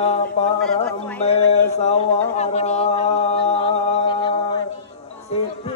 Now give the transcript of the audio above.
ปรเมศวรา สิทธิ